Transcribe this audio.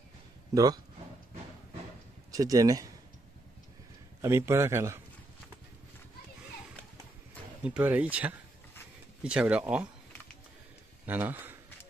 Do. Che che ne. Ami para kala. Mi para icha. Icha bra o. Nana.